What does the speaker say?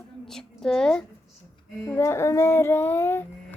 Çıktı. Ve Ömer'e.